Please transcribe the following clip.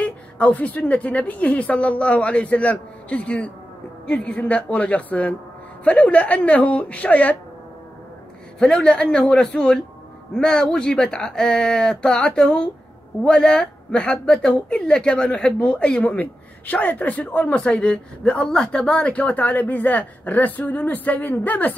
ev fi sünneti nebiyyihi sallallahu aleyhi ve sellem çizgisinde olacaksın. فَلَوْلَا أَنَّهُ şayet فَلَوْلَا أَنَّهُ رَسُولٌ مَا وُجِبَتْ طَاعَتَهُ وَلَا مَحَبَّتَهُ إِلَّا كَمَا نُحِبُّهُ أَيِّ مُؤْمِنٍ. Şayet Resul olmasaydı ve Allah Tebareke ve Teala bize Resulünü sevin demeseydi,